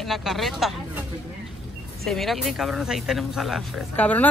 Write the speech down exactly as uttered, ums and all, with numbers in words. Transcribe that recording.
En la carreta. Se mira, miren, cabrones, ahí tenemos a la fresca. Cabronas.